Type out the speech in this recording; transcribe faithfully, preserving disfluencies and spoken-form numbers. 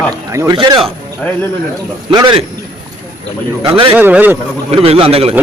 പിടിച്ചോ? ഇങ്ങോട്ട് വരി. അങ്ങനെ ഇങ്ങോട്ട് വരുന്ന അന്തങ്ങള്.